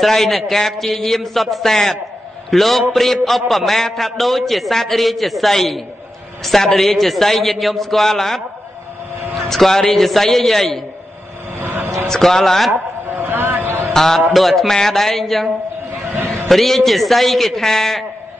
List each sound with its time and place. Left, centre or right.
0.0 s a man's voice: centre
9.5 s a man's voice: centre
11.6 s a sound: right
12.1 s speech: centre
13.2 s a sound: right
13.7 s mantra: right
13.9 s a man's voice: centre